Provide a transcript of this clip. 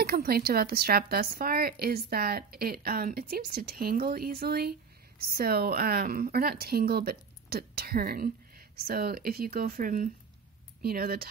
Complaint about the strap thus far is that it seems to tangle easily. So, or not tangle, but to turn. So if you go from, you know, the